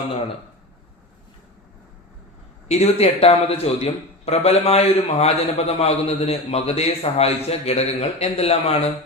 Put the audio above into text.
28-ാമത്തെ ചോദ്യം, പ്രബലമായ ഒരു മഹാജനപദമാകുന്നതിന് മഗധയെ സഹായിച്ച ഘടകങ്ങൾ എന്തെല്ലാമാണ്?